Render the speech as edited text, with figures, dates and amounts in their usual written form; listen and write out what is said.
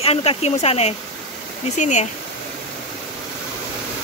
Anu kakimu sana, eh. Di sini, eh.